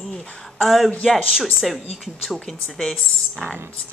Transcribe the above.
Oh, yeah, sure. So you can talk into this and